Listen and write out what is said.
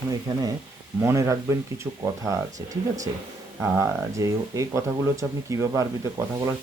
এখানে মনে রাখবেন কিছু কথা আছে, ঠিক আছে? যে এই কথাগুলো হচ্ছে আপনি কীভাবে আরবিতে কথা বলার।